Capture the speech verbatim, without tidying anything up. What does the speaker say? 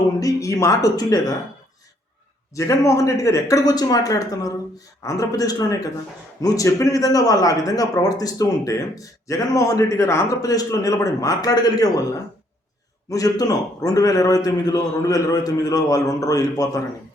ఉండి ఈ మాట వచ్చిండేదా? జగన్మోహన్ రెడ్డి గారు ఎక్కడికి వచ్చి మాట్లాడుతున్నారు? ఆంధ్రప్రదేశ్లోనే కదా. నువ్వు చెప్పిన విధంగా వాళ్ళు ఆ విధంగా ప్రవర్తిస్తూ ఉంటే జగన్మోహన్ రెడ్డి గారు ఆంధ్రప్రదేశ్లో నిలబడి మాట్లాడగలిగే వాళ్ళ? నువ్వు చెప్తున్నావు రెండు వేల ఇరవై తొమ్మిదిలో రెండు వేల ఇరవై తొమ్మిదిలో వాళ్ళు ఉండరు, వెళ్ళిపోతారని.